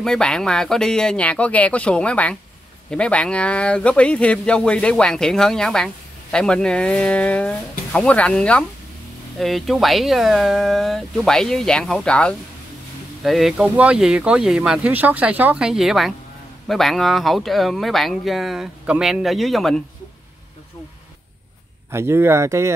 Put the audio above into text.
Mấy bạn mà có đi nhà có ghe có xuồng mấy bạn thì mấy bạn góp ý thêm cho Huy để hoàn thiện hơn nha các bạn. Tại mình không có rành lắm. Thì chú Bảy với dạng hỗ trợ thì cũng có gì mà thiếu sót sai sót hay gì các bạn, mấy bạn hỗ trợ, mấy bạn comment ở dưới cho mình. Hình như cái.